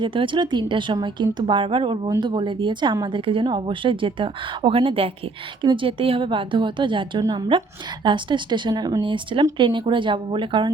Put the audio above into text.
যেতে হয়েছিল 3টের সময়, কিন্তু বারবার ওর বন্ধু বলে দিয়েছে আমাদেরকে যেন অবশ্যই যেতে ওখানে দেখে, কিন্তু যেতেই হবে বাধ্যগত। যার জন্য আমরা লাস্টে স্টেশনে মানে এসেছিলাম ট্রেনে করে যাব বলে, কারণ।